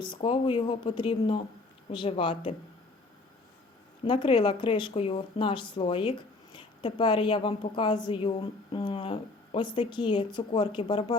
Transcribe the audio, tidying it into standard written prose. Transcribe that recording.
Обов'язково його потрібно вживати. Накрила кришкою наш слоїк. Тепер я вам показую ось такі цукорки.